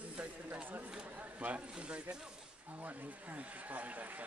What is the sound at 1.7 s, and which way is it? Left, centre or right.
Speech, right.